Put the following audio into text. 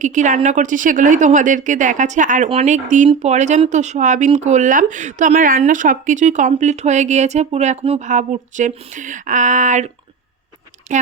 কী কী রান্না করছি সেগুলোই তোমাদেরকে দেখাচ্ছি। আর অনেক দিন পরে জানো তো সয়াবিন করলাম, তো আমার রান্না সব কিছুই কমপ্লিট হয়ে গিয়েছে, পুরো এখনও ভাব উঠছে। আর।